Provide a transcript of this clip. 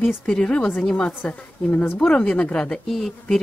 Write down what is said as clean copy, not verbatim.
Без перерыва заниматься именно сбором винограда и